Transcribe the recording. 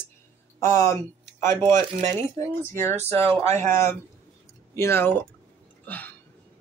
I bought many things here, so I have, you know,